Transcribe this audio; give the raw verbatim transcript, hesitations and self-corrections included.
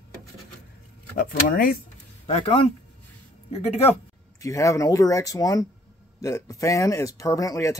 Up from underneath, back on, you're good to go. If you have an older X one, the fan is permanently attached.